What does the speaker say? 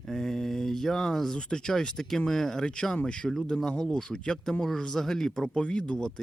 Я зустрічаюсь з такими речами, що люди наголошують, як ти можеш взагалі проповідувати.